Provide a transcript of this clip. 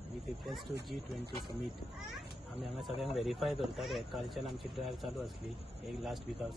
With reference to G20 summit आमी हांगा सगळ्यांक व्हेरीफाय करताले. कालच्यान आमची ड्रायव चालू आसली एक लास्ट विका.